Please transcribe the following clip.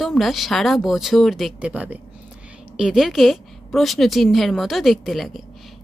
তোমরা সারা বছর দেখতে পাবে। এদেরকে প্রশ্নচিহ্নের মতো দেখতে লাগে।